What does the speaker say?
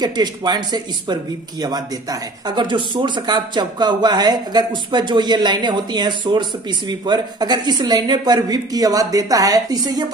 के test point से इस पर बीप की आवाज देता है। अगर जो सोर्स का चपका हुआ है, अगर उस पर जो ये लाइनें होती हैं सोर्स पीसीबी पर, अगर इस लाइनें पर बीप की आवाज देता है तो इसे ये।